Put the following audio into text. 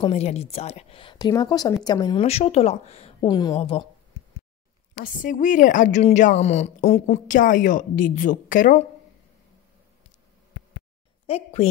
Come realizzare. Prima cosa mettiamo in una ciotola un uovo. A seguire aggiungiamo un cucchiaio di zucchero e quindi.